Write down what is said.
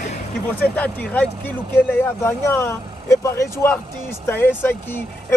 Que você está tirando aquilo que ele ia ganhar. E parece o artista, esse aqui.